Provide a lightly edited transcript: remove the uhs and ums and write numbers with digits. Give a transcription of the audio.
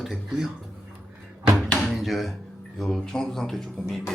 됐고요. 이제 요 청소 상태 조금.